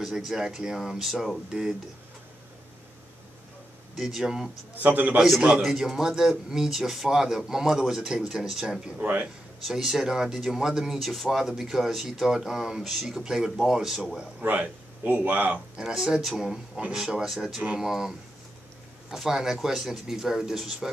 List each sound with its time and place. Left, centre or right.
0.1 s speech: centre
4.0 s speech: centre
4.7 s a man's voice: right
5.6 s speech: centre
9.0 s a man's voice: right
9.7 s speech: centre
14.4 s speech: right
15.8 s speech: centre